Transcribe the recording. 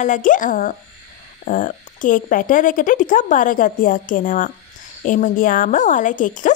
ඔයාලගේ cake batter එකට ටිකක් බර ගතියක් එනවා. එහෙම ගියාම ඔයාලගේ කේක් එක.